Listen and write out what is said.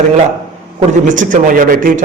சரிங்களா? குறிச்சி மிஸ்டிக் செல்வம் ஐயாவுடைய டிவி.